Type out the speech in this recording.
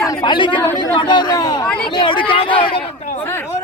பழிக்கு பழி தொடரும். எடுக்காம விட மாட்டோம்.